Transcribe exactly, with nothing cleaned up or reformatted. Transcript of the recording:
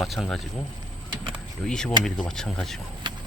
마찬가지고, 요 이십오 밀리미터도 마찬가지고.